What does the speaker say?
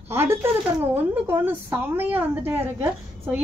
அடுத்தது பாருங்க, ஒண்ணுக்கு ஒன்று செம்மையா வந்துட்டே இருக்கு. ஸோ.